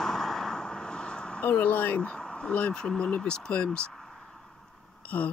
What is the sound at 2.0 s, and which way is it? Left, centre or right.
Speech, centre.